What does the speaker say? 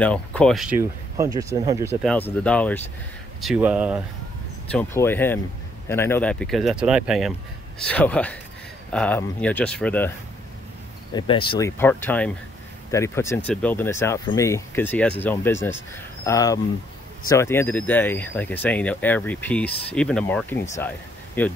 Cost you hundreds and hundreds of thousands of dollars to employ him. And I know that because that's what I pay him. So, just for the basically part-time that he puts into building this out for me, because he has his own business. So at the end of the day, like I say, every piece, even the marketing side,